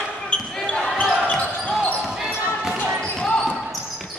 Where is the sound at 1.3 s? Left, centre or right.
Left.